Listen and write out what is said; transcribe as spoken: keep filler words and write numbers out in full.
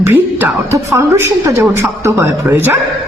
ভিতটা অর্থাৎ ফাউন্ডেশনটা যেমন শক্ত হওয়া প্রয়োজন।